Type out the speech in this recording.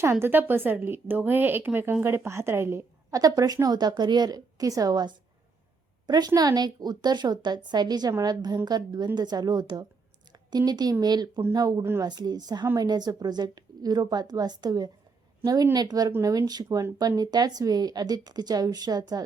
शांतता पसरली. दोघंही एकमेकांकडे पाहत राहिले. आता प्रश्न होता, करिअर की सहवास? प्रश्न अनेक, उत्तर शोधतात. सायलीच्या मनात भयंकर द्वंद्व चालू होतं. तिने ती मेल पुन्हा उघडून वाचली. 6 महिन्याचं प्रोजेक्ट, युरोपात वास्तव्य, नवीन नेटवर्क, नवीन शिकवण. पण त्याच वेळी आदित्य तिच्या आयुष्याचा.